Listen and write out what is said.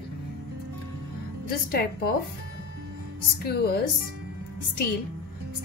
This type of skewers, steel.